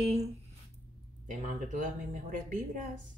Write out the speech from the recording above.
Te mando todas mis mejores vibras.